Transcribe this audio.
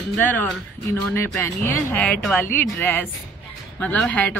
अंदर, और इन्होंने पहनी है हैट वाली ड्रेस, मतलब हैट।